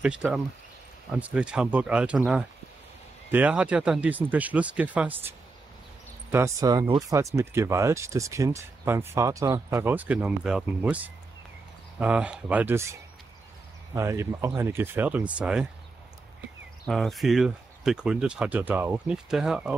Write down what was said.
Richter am Amtsgericht Hamburg-Altona, der hat ja dann diesen Beschluss gefasst, dass notfalls mit Gewalt das Kind beim Vater herausgenommen werden muss, weil das eben auch eine Gefährdung sei. Viel begründet hat er da auch nicht, der Herr.